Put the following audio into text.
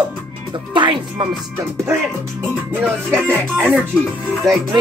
The finest mamacita on the planet. You know, she's got that energy that